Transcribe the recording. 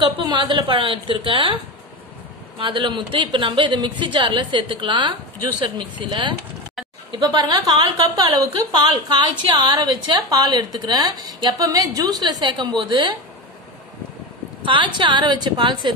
Cup மாதுளை பழம் எடுத்திருக்கேன், மாதுளை முத்து. இப்போ நம்ம இதை மிக்சி ஜாரில் சேர்த்துக்கலாம், ஜூஸர் மிக்சியில். இப்போ பாருங்க, 1/4 கப் அளவுக்கு பால் காய்ச்சி ஆற வச்ச பால் எடுத்துக்கிறேன். எப்பவுமே ஜூஸ்ல சேர்க்கும் போது காய்ச்சி ஆற வச்ச பால்.